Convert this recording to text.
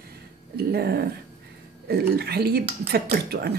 الحليب مفترته أنا.